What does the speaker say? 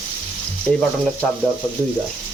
এই বাটনের চাপ দেওয়ার পর দুইবার।